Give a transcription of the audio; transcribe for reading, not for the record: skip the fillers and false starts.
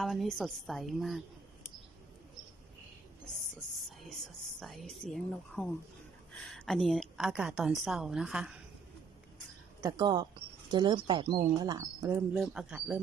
วันนี้สดใสมาก สดใสสดใสเสียงนกฮ้อง อันนี้อากาศตอนเช้านะคะ แต่ก็จะเริ่ม8 โมงแล้วล่ะ เริ่มอากาศเริ่ม